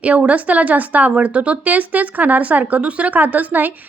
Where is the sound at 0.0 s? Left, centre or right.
Right.